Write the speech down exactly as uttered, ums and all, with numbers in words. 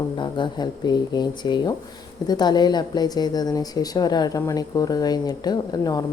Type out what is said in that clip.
ഉണ്ടാകാൻ ഹെൽപ്പ് ചെയ്യുകയും ചെയ്യും. ഇത് തലയിൽ അപ്ലൈ ചെയ്തതിന് ശേഷം ഒരു അരമണിക്കൂർ കഴിഞ്ഞിട്ട് നോർമൽ.